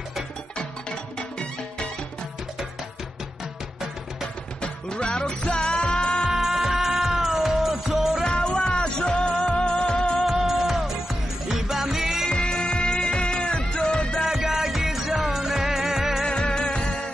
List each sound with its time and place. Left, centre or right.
4.6 s music: left
6.3 s music: centre
8.2 s music: centre
10.2 s music: centre
12.3 s music: left
14.3 s music: centre
16.3 s music: left